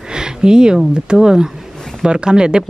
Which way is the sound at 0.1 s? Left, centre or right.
Centre.